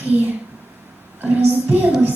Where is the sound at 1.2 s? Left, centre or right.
Right.